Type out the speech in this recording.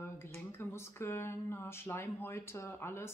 Gelenke, Muskeln, Schleimhäute, alles.